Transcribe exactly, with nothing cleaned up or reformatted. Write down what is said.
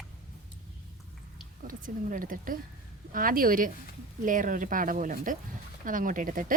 കുറച്ചിതും കൂടെ എടുത്തിട്ട് ആദ്യം ഒരു ലെയർ ഒരു പാട പോലെ ഉണ്ട്, അതങ്ങോട്ട് എടുത്തിട്ട്.